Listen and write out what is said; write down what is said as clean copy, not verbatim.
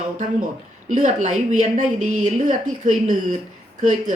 ทั้งหมด เลือดไหลเวียนได้ดี เลือดที่เคยหนืด เคยเกิด